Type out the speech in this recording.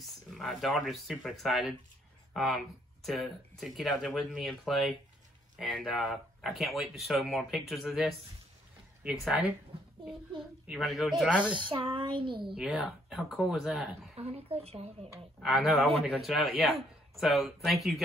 My daughter's super excited to get out there with me and play. And I can't wait to show more pictures of this. You excited? Mm-hmm. You want to go drive it? It's shiny. Yeah. How cool is that? I want to go drive it right now. I know. I want to go drive it. Yeah. So thank you guys.